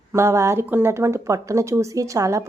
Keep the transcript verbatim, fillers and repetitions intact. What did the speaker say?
మా వారికి ఉన్నటువంటి పొట్టను చూసి చాలా.